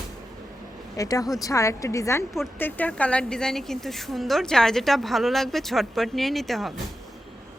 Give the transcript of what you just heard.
এটা হচ্ছে আরেকটা ডিজাইন। প্রত্যেকটা কালার ডিজাইনই কিন্তু সুন্দর, যার যেটা ভালো লাগবে ঝটপট নিয়ে নিতে হবে।